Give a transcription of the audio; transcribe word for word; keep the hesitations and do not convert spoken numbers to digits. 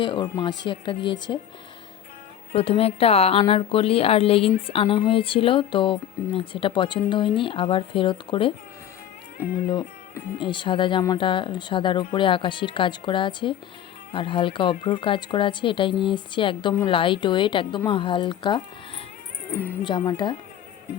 ওর মাসি একটা দিয়েছে। প্রথমে একটা আনারকলি আর লেগিংস আনা হয়েছিল, তো সেটা পছন্দ হয়নি, আবার ফেরত করে হলো এই সাদা জামাটা, সাদার ওপরে আকাশির কাজ করা আছে আর হালকা অভ্রর কাজ করা আছে, এটাই নিয়ে এসেছি। একদম লাইট ওয়েট, একদম হালকা জামাটা।